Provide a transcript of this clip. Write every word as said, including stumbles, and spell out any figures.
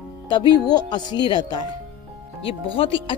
तभी वो असली रहता है। ये बहुत ही।